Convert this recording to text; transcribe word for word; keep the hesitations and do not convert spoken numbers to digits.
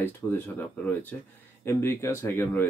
Highest পজিশনে আপনার রয়েছে, আমেরিকা সেকেন্ড রয়েছে।